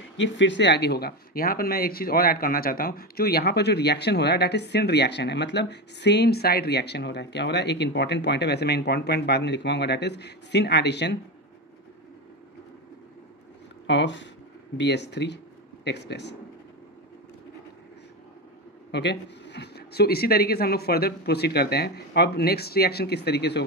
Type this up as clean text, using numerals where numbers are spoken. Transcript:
ये फिर से आगे होगा। यहाँ पर मैं एक चीज़ और ऐड करना चाहता हूँ, जो यहाँ पर जो रिएक्शन हो रहा है that is syn reaction है, मतलब same side reaction हो रहा है। क्या हो रहा है, एक इंपॉर्टेंट पॉइंट है, वैसे मैं इंपॉर्टेंट पॉइंट बाद में लिखवाऊंगा, that is syn addition of BH3 takes place. Okay, so इसी तरीके से हम लोग फर्दर प्रोसीड करते हैं। अब नेक्स्ट रिएक्शन किस तरीके से होगा।